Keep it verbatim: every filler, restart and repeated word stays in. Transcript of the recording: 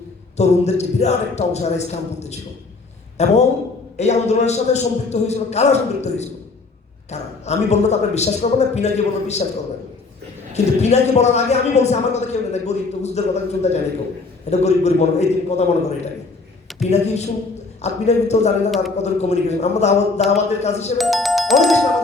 তরুণদের যে বিরাট একটা অংশ এরা ইসলামপন্থী ছিল এবং এই আন্দোলনের সাথে সম্পৃক্ত হয়েছিল। কারা সম্পৃক্ত হয়েছিল? কারা? আমি বললে তো আপনি বিশ্বাস করবেন না, পিনাকি বললে বিশ্বাস করবেন। কিন্তু পিনাকি বলার আগে আমি বলছি আমার কথা কেউ নেই, গরিব তো হুজুরদের কথা শুনতে চায় না কেউ, এটা গরিব গরিব মনে করে, এই দিন কথা মনে করে এটাকে। পিনাকি শুন, আর পিনাকি তো জানি না তার কত কমিউনিকেশন। আমরা দাওয়াত দাওয়াতের কাজ হিসেবে অনেক।